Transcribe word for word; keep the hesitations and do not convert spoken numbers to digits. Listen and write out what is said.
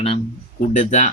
കുടുത.